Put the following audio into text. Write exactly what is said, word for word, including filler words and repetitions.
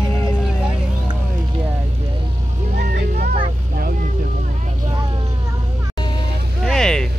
Hey.